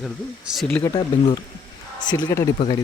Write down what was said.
Sidlaghatta Bengaluru, Sidlaghatta depot ಗಾಡಿ.